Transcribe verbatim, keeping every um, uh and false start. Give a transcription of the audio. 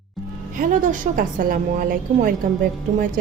Hello দর্শক, আসসালামু আলাইকুম, welcome back to my.